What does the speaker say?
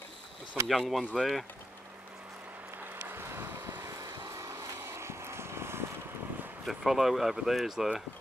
There's some young ones there. The fellow over there is the